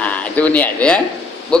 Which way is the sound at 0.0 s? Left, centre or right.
Centre.